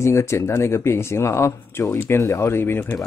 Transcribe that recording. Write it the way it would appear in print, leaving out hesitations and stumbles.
进行一个简单的一个变形了啊，就一边聊着一边就可以把。